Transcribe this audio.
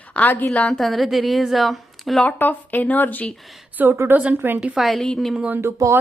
ಆಗಿಲ್ಲ ಅಂತಂದರೆ there is a lot of energy. So 2025 ನಿಮಗೊಂದು.